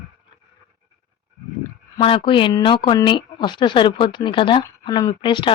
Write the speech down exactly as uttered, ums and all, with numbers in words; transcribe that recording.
మనకు ఎన్నో కొన్ని వస్తే సరిపోతుంది కదా. మనం ఇప్పుడే స్టార్ట్.